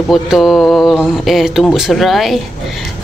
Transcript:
Potong tumbuk serai.